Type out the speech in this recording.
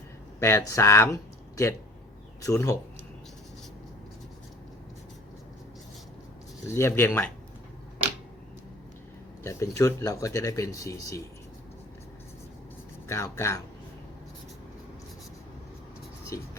83706 เรียบเรียงใหม่ จัดเป็นชุดเราก็จะได้เป็น 44 99 4